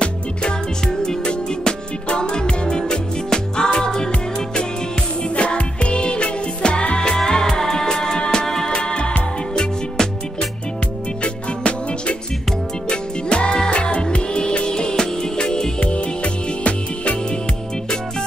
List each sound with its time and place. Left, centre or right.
0.0 s music: left
5.3 s music: left
7.2 s music: left
8.5 s music: centre
8.7 s music: left
11.2 s music: left
14.7 s music: left
16.6 s music: left